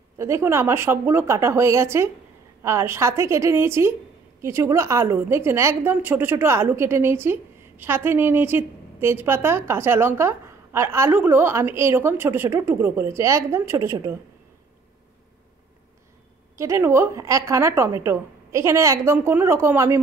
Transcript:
তো দেখুন আমার সবগুলো কাটা হয়ে গেছে। আর সাথে কেটে নিয়েছি কিছুগুলো আলু, দেখছেন একদম ছোট ছোট আলু কেটে নিয়েছি। সাথে নিয়ে নিয়েছি তেজপাতা, কাঁচা লঙ্কা, আর আলুগুলো আমি এইরকম ছোট ছোট টুকরো করেছি, একদম ছোট ছোট। কেটে নেবো একখানা টমেটো। এখানে একদম কোনো রকম আমি